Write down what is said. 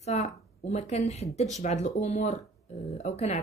وما كنحددش بعض الأمور او.